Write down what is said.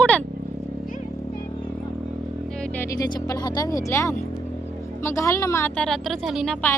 कुठं? डॅडीने चप्पल हातात घेतल्या. मग घाल ना मग, आता रात्र झाली ना, पाय.